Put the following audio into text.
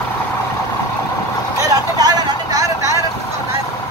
രണ്ട് ടയർ.